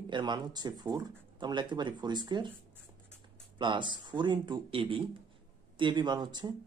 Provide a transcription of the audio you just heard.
এর মান হচ্ছে 4, তো আমরা লিখতে পারি 4 square plus 4 into AB, তো এবি মান হচ্ছে